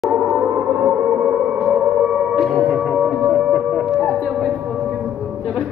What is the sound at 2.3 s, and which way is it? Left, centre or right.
Music, centre.